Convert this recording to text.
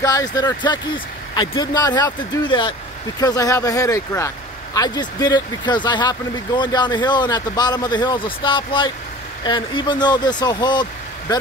Guys that are techies, I did not have to do that because I have a headache rack. I just did it because I happen to be going down a hill and at the bottom of the hill is a stoplight. And even though this will hold better